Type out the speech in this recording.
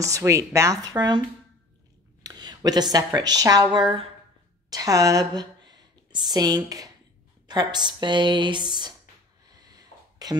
Ensuite bathroom with a separate shower, tub, sink, prep space. Come